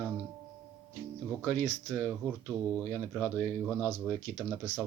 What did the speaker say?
Вокаліст гурту, я не пригадую його назву, який там написав.